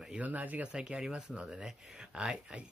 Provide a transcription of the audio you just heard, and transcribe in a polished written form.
いろんな味が最近ありますのでね。はい、はい。